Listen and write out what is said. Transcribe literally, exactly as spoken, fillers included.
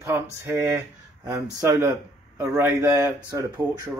Pumps here, um, solar array there, solar porch array.